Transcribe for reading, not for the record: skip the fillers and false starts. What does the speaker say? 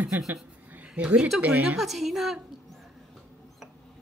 왜 그랬대? 좀 벌려봐, 제인아.